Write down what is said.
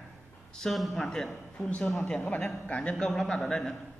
Sơn hoàn thiện, phun sơn hoàn thiện các bạn nhé, cả nhân công lắp đặt ở đây nữa.